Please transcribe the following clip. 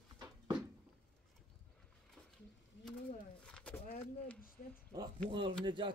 Ак буга Necati.